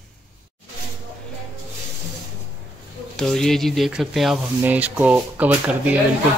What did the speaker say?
तो ये जी देख सकते हैं आप, हमने इसको कवर कर दिया बिल्कुल।